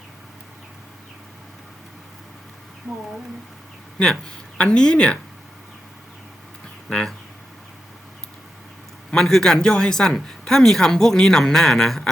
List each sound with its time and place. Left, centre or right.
3.9 s speech: centre
6.9 s speech: centre
9.0 s speech: centre